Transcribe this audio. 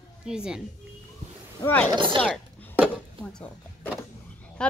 Using. Alright, let's start.